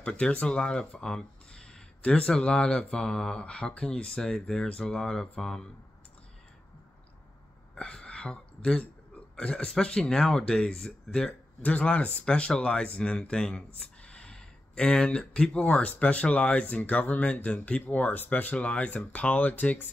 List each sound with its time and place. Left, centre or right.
0.0 s speech: left
7.7 s a sound: centre
9.4 s speech: centre
11.2 s speech: left